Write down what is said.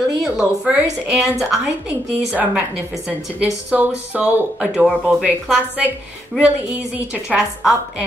Loafers, and I think these are magnificent. They're so, so adorable, very classic, really easy to dress up.